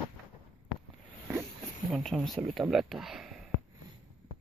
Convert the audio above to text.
Włączamy sobie tableta.